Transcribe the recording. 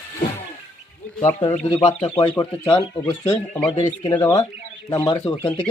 তো আপনারা যদি বাচ্চা ক্রয় করতে চান, অবশ্যই আমাদের স্ক্রিনে দেওয়া নাম্বার আছে, ওখান থেকে।